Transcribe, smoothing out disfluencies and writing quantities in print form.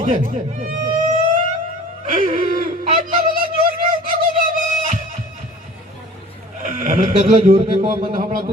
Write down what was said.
છે. આટલા બધા જોર મેં હું કહું બાબા. હમણાં કેટલો જોર મેં કહો, મને હમણાં.